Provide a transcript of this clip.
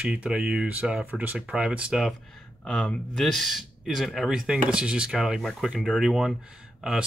Sheet that I use for just like private stuff. This isn't everything. This is just kind of like my quick and dirty one.